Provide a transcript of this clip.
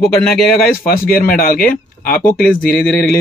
आपको करना क्या है guys, first gear में डाल के आपको क्लच धीरे धीरे रिलीज।